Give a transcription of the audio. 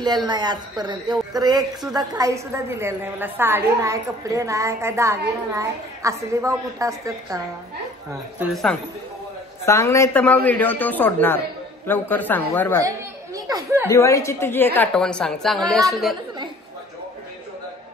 दिलेलं नाही आजपर्यंत, तर एक सुद्धा काही सुद्धा दिलेलं नाही मला. साडी नाही, कपडे नाही, काय दागिना नाही. असले भाऊ कुठं असतात का? हा, तुझं सांग सांग, नाही तर मग व्हिडिओ तो सोडणार. लवकर सांग, बरोबर. दिवाळीची तुझी एक आठवण सांग, चांगली असू दे.